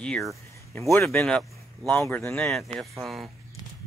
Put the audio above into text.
Year, and would have been up longer than that if